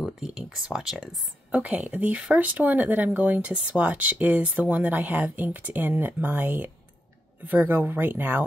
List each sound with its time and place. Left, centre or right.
0.0 s speech: centre
1.5 s speech: right